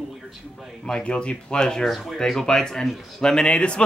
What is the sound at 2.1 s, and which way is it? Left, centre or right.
Speech, centre.